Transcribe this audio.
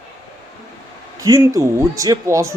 কিন্তু যে